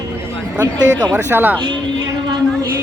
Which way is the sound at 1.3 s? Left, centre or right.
Right.